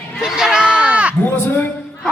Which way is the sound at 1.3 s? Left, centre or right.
Left.